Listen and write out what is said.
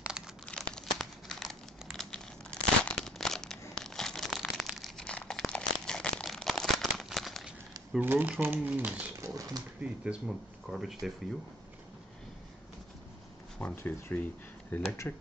The Rotoms are complete. There's more garbage there for you. 1, 2, 3. Electric.